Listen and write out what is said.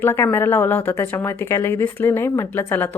Camera लावला होता, त्याच्यामुळे ती काय लई दिसली नाही. म्हटलं चला.